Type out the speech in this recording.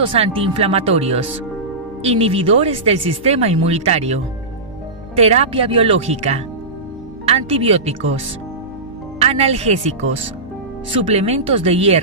Antiinflamatorios, inhibidores del sistema inmunitario, terapia biológica, antibióticos, analgésicos, suplementos de hierro.